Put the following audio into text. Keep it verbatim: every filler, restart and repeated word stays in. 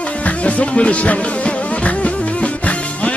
يا سنبل الشر.